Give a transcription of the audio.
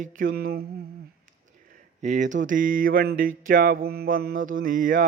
ഏതു തീവണ്ടിക്കാവും വന്നതു നീയാ.